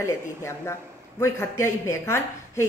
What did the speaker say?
Leh tih hniamna vawi khat tia i hmeh khan hei.